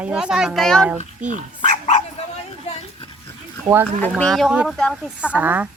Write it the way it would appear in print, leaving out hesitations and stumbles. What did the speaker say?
Sa mga wild pigs. Huwag lumapit sa